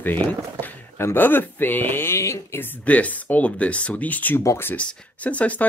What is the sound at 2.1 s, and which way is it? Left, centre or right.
Speech, left.